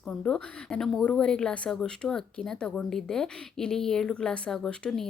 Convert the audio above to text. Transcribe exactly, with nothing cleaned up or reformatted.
ಕೊಂಡು ನಾನು ಮೂರುವರೆ ಗ್ಲಾಸ್ ಆಗೋಷ್ಟು ಅಕ್ಕಿನ ತಗೊಂಡಿದ್ದೆ. ಇಲ್ಲಿ ಏಳು ಗ್ಲಾಸ್ ಆಗೋಷ್ಟು ನೀರು.